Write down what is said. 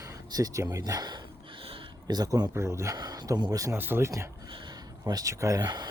Система йде. І закону природи. Тому 18 липня вас чекає.